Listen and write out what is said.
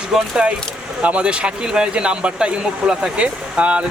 ঘন্টায় আমাদের শাকিল ভাইয়ের যে নাম্বারটা ইমো খোলা থাকে। আর